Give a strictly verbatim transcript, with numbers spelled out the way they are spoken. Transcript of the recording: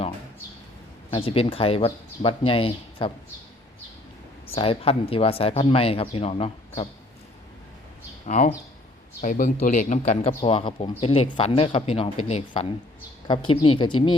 น้อง อาจจะเป็นไข่วัดวัดใหญ่ครับ สายพันธุ์ที่ว่าสายพันธุ์ใหม่ครับพี่น้องเนาะครับ เอา ไปเบิ่งตัวเลขน้ำกันก็พอครับผมเป็นเลขฝันเด้อครับพี่น้องเป็นเลขฝันครับคลิปนี้ก็จะมี